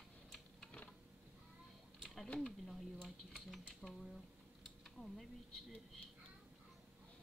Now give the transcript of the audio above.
I don't even know how you light these things for real. Oh, maybe it's this.